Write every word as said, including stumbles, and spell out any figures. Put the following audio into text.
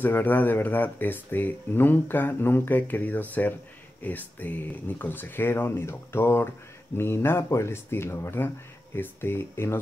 De verdad, de verdad, este, nunca, nunca he querido ser, este, ni consejero, ni doctor, ni nada por el estilo, ¿verdad? Este, en los